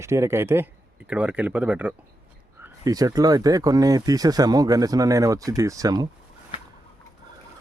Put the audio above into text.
Next ఇయర్కి అయితే ఇక్కడ వరకు వెళ్ళిపోతే బెటర్. ఈ చెట్లు అయితే కొన్ని తీసేసాము, గణేశ్ నేను వచ్చి తీసేసాము.